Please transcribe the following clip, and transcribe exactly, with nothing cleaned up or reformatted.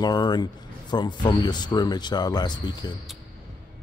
Learn from, from your scrimmage uh, last weekend?